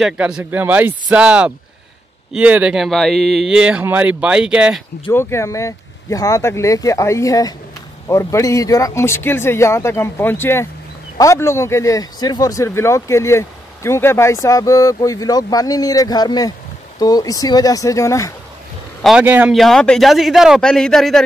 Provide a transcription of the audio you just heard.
Check कर सकते हैं भाई साहब, ये देखें भाई, ये हमारी बाइक है जो कि हमें यहाँ तक लेके आई है और बड़ी ही जो ना मुश्किल से यहाँ तक हम पहुँचे हैं आप लोगों के लिए, सिर्फ और सिर्फ व्लॉग के लिए, क्योंकि भाई साहब कोई व्लॉग बन ही नहीं रहे घर में, तो इसी वजह से जो ना आ गए हम यहाँ पे। इजाज़त इधर आओ पहले, इधर इधर।